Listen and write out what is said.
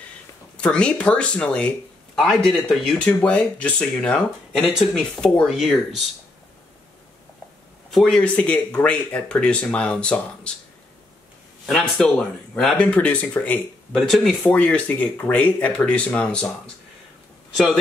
For me personally, I did it the YouTube way, just so you know, and it took me 4 years. 4 years to get great at producing my own songs. And I'm still learning, right? I've been producing for 8, but it took me 4 years to get great at producing my own songs. So